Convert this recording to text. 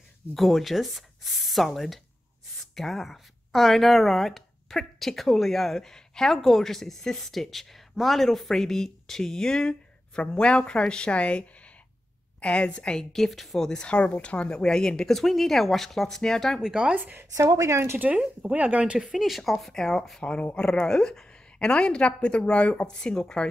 Gorgeous, solid scarf. I know, right? Pretty coolio. How gorgeous is this stitch? My little freebie to you from WOWCrochet as a gift for this horrible time that we are in, because we need our washcloths now, don't we, guys? So what we're going to do, we are going to finish off our final row, and I ended up with a row of single crochet.